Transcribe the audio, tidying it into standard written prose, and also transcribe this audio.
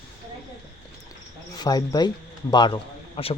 5/12। আশা।